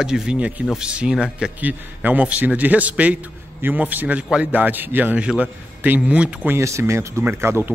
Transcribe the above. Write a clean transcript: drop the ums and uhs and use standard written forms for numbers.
Pode vir aqui na oficina, que aqui é uma oficina de respeito e uma oficina de qualidade. E a Ângela tem muito conhecimento do mercado automotivo.